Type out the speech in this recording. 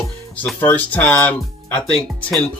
It's the first time I think 10